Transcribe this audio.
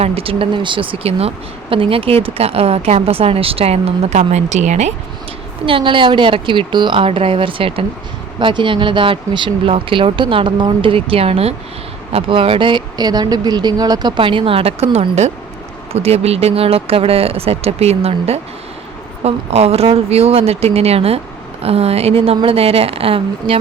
കണ്ടിട്ടുണ്ടെന്ന് വിശ്വസിക്കുന്നു. അപ്പോൾ നിങ്ങൾക്ക് ഏത് ക്യാമ്പസാണ് ഇഷ്ടമായെന്നൊന്ന് കമൻറ്റ് ചെയ്യണേ. അപ്പം ഞങ്ങളെ അവിടെ ഇറക്കി വിട്ടു ആ ഡ്രൈവർ ചേട്ടൻ. ബാക്കി ഞങ്ങളിത് അഡ്മിഷൻ ബ്ലോക്കിലോട്ട് നടന്നുകൊണ്ടിരിക്കുകയാണ്. അപ്പോൾ അവിടെ ഏതാണ്ട് ബിൽഡിങ്ങുകളൊക്കെ പണി നടക്കുന്നുണ്ട്. പുതിയ ബിൽഡിങ്ങുകളൊക്കെ അവിടെ സെറ്റപ്പ് ചെയ്യുന്നുണ്ട്. അപ്പം ഓവറോൾ വ്യൂ വന്നിട്ട് ഇങ്ങനെയാണ്. ഇനി നമ്മൾ നേരെ ഞാൻ.